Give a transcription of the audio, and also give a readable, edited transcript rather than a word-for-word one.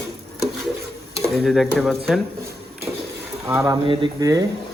এই যে দেখতে পাচ্ছেন। আর আমি এদিক দিয়ে